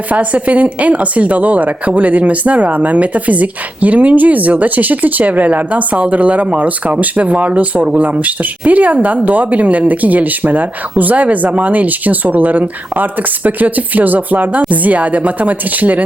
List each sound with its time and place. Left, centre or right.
0.1 s speech: right